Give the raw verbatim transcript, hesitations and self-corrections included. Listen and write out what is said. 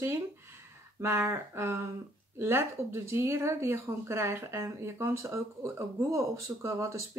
Zien. Maar um, let op de dieren die je gewoon krijgt. En je kan ze ook op Google opzoeken wat de.